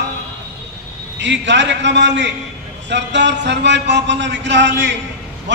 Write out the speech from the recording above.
ఈ కార్యక్రమాన్ని సర్దార్ సర్వాయి పాపన్న విగ్రహాన్ని.